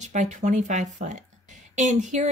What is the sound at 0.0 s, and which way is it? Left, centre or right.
Speech, right.